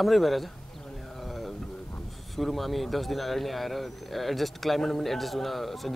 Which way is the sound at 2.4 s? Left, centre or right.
Centre.